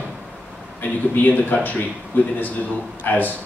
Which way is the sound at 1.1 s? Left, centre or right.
Left.